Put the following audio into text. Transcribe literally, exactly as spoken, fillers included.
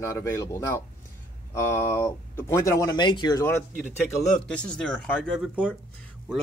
Not available. Now, uh, the point that I want to make here is I want you to take a look. This is their hard drive report. We're